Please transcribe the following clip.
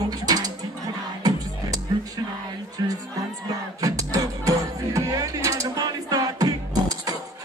She buy thing, but I she spend brick, she nah eat, she responsible. Lady and the money start kick.